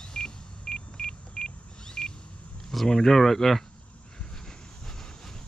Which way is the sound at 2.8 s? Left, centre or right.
Centre.